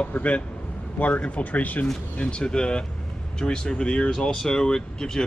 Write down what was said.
Prevent water infiltration into the joist over the years. Also, it gives you a